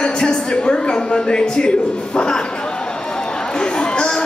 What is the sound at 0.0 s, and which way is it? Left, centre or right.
A woman's voice, left.